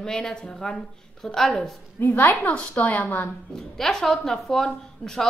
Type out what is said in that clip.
Maynard heran, tritt alles. Wie weit noch, Steuermann? Der schaut nach vorn und schaut.